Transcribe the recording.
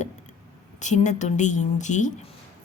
சின்ன துண்டு இஞ்சி.